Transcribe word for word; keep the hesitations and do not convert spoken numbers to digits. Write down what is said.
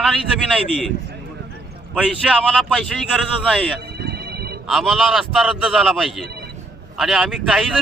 जमीन आहे ती. पैसे आम्हाला पैशाची गरजच नाही. आम्हाला रस्ता रद्द झाला पाहिजे आणि आम्ही काही जरी.